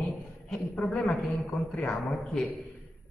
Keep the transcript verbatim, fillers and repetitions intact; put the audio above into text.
E il problema che incontriamo è che